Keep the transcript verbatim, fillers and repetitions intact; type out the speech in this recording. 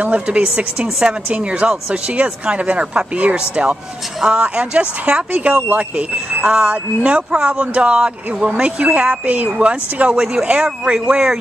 Live to be sixteen, seventeen years old, so she is kind of in her puppy years still. Uh, and just happy-go-lucky. Uh, no problem dog. It will make you happy, wants to go with you everywhere.